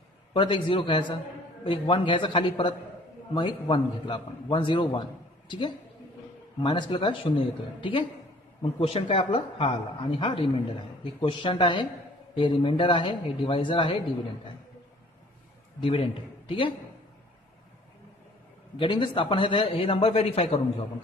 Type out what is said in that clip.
परत एक झिरो घ्यायचा, एक वन घ्यायचा खाली, परत मग एक वन घेतला आपण, 101. ठीक आहे. मायनस केलं काय? शून्य येतोय. ठीक आहे. मग क्वोशंट काय आपला? हा आला आणि हा रिमाइंडर आहे. हे क्वोशंट आहे, हे रिमाइंडर आहे, हे डिवायझर आहे, डिव्हिडंड आहे, डिव्हिडंड आहे. ठीक आहे. Getting this? आपण हे नंबर व्हेरीफाय करून घेऊ आपण.